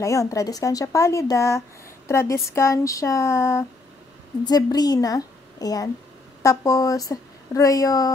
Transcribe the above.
Ayun, Tradescantia pallida, Tradescantia zebrina, ayan. Tapos, Rio.